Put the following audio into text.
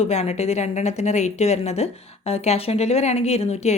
രൂപയാണ് കേട്ടോ ഇത് രണ്ടെണ്ണത്തിന് റേറ്റ് വരുന്നത്. Cash on delivery ആണെങ്കിൽ 200.